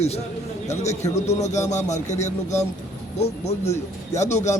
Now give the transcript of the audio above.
છે, કારણ કે ખેડૂતોનું કામ, આ માર્કેટ યાર્ડનું કામ બહુ બહુ પ્યાદું કામ.